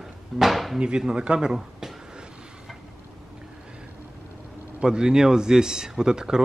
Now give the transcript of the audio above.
Не видно на камеру. По длине вот здесь вот эта.